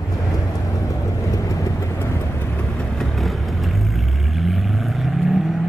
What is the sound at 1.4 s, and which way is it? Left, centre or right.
Train, left.